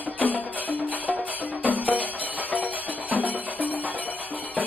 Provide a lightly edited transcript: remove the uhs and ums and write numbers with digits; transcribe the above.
(no speech)